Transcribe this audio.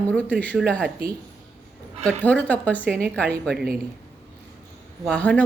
डमरू त्रिशूल हाती, कठोर तपस्येने काळी पडलेली. वाहन.